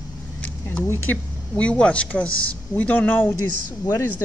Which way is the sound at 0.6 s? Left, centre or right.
Left.